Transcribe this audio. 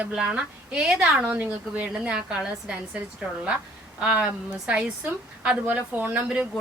ആണ്. ഏതാണോ നിങ്ങൾക്ക് വേണ്ടുന്ന ആ കളേഴ്സിനനുസരിച്ചിട്ടുള്ള സൈസും അതുപോലെ ഫോൺ നമ്പറും.